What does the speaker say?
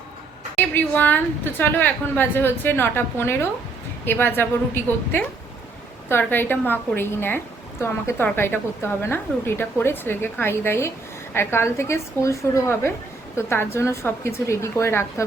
Everyone, তো চলো এখন বাজে হচ্ছে 9:15। এবার যাবো রুটি করতে। তরকারিটা মা করেই নেয়, তো আমাকে তরকারিটা করতে হবে না, রুটিটা করে ছেলেকে খাইয়ে দাইয়ে, আর কাল থেকে স্কুল শুরু হবে, তো তার জন্য সব কিছু রেডি করে রাখতে হবে।